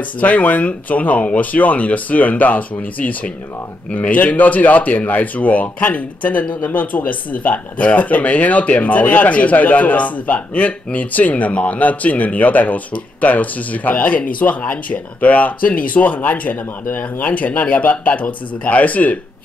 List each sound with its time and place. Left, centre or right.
0.2 s speech: left